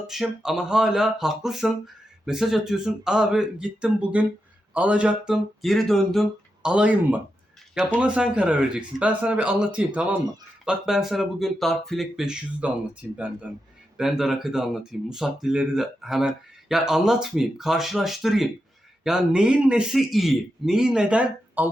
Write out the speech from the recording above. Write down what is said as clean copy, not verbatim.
Anlatmışım ama hala haklısın. Mesaj atıyorsun. Abi gittim bugün alacaktım, geri döndüm, alayım mı? Ya buna sen karar vereceksin. Ben sana bir anlatayım, tamam mı? Bak ben sana bugün Dark Flag 500'ü de anlatayım benden. Bendarak'ı da anlatayım. Musattileri de hemen ya anlatmayayım, karşılaştırayım. Ya neyin nesi iyi, neyi neden